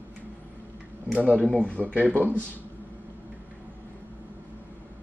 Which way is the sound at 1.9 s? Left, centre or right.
Right.